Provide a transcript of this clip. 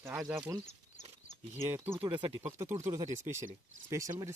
तर आज आपण हे तुडतुड्यासाठी, फक्त तुडतुड्यासाठी स्पेशल आहे. स्पेशल म्हणजे.